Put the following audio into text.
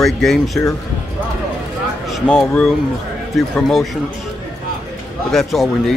Great games here. Small room, few promotions, but that's all we need.